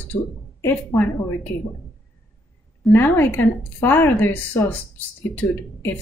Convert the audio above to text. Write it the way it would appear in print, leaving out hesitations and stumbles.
To F1 over K1. Now I can further substitute.